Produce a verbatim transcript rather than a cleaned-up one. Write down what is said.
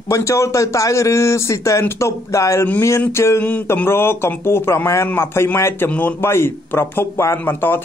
បញ្ចូលទៅតៅឬស៊ីតែនផ្ទប់ដែលមានជើងទម្រកម្ពស់ប្រមាណម្ភៃម៉ែត្រចំនួនបី។ ប្រភពបានបន្ត។